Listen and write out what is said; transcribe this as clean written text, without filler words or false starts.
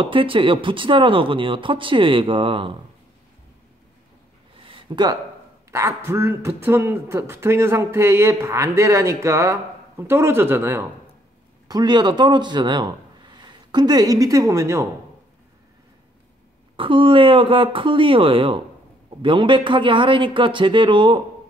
Attach, 붙이다라는 어근이에요. 터치예요, 얘가. 그러니까 딱 붙어 있는 상태의 반대라니까 그럼 떨어져잖아요. 분리하다 떨어지잖아요. 근데 이 밑에 보면요. clear가 clear예요. 명백하게 하라니까 제대로.